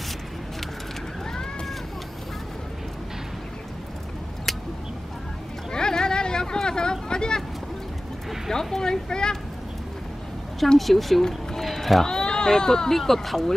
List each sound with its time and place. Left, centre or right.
1.3 s run: centre
5.7 s vehicle: centre
8.5 s speech: centre
10.8 s speech: centre
11.6 s run: centre
12.1 s speech: centre